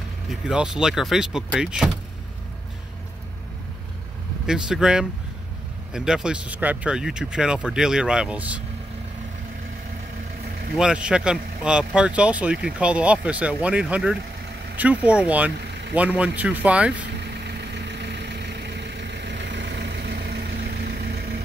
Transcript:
You could also like our Facebook page, Instagram, and definitely subscribe to our YouTube channel for daily arrivals. If you want to check on parts also, you can call the office at 1-800-241-1125.